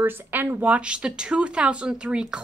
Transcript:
And watch the 2003